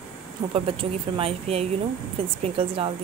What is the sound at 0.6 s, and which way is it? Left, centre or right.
Speech, centre.